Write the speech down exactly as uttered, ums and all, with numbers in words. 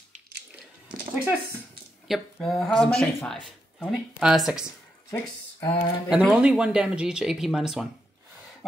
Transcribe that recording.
Sixes. Yep. Uh, how many? Strength five. How many? Uh, six. Six. And And they're only one damage each, A P minus one.